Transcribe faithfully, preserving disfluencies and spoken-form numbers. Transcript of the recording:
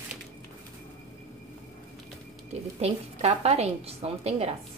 Ele tem que ficar aparente, senão não tem graça.